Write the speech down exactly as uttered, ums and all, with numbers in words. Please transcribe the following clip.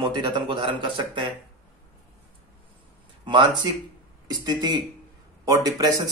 मोती रत्न को धारण कर सकते हैं। मानसिक स्थिति और डिप्रेशन।